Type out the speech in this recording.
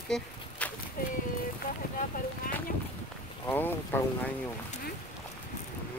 Está cerrada para un año. Oh, para un año.